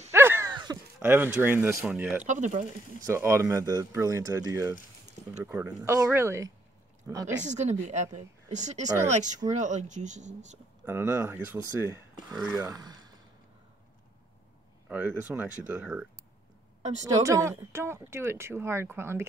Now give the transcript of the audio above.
I haven't drained this one yet. How about the brother? So Autumn had the brilliant idea of recording this. Oh, really? Okay. This is gonna be epic. It's gonna like squirt out like juices and stuff. I don't know. I guess we'll see. Here we go. All right, this one actually does hurt. I'm still gonna. Don't do it too hard, Cortland, because